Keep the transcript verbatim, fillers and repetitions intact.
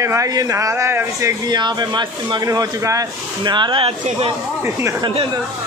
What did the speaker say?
भाई ये नहा रहा है, अभिषेक भी यहाँ पे मस्त मग्न हो चुका है, नहा रहा है अच्छे से। नहाने दो।